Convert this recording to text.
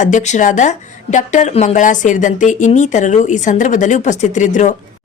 ಅಧ್ಯಕ್ಷರಾದ ಡಾಕ್ಟರ್ ಮಂಗಳಾ ಸೇರಿದಂತೆ ಇನ್ನಿತರರು ಈ ಸಂದರ್ಭದಲ್ಲಿ ಉಪಸ್ಥಿತರಿದ್ದರು.